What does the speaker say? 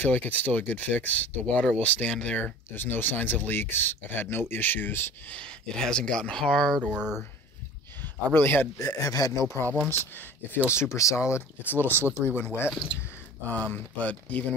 Feel like it's still a good fix. The water will stand there. There's no signs of leaks. I've had no issues. It hasn't gotten hard, or I really have had no problems. It feels super solid. It's a little slippery when wet, but even